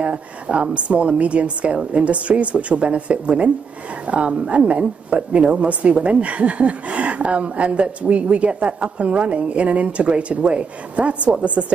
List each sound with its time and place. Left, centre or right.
0.0 s a woman's voice: right